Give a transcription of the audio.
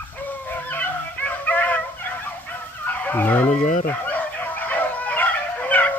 Manager.